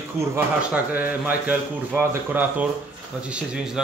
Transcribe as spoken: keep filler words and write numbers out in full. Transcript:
Kurwa, hashtag e, Michael, kurwa, dekorator, dwadzieścia dziewięć lat.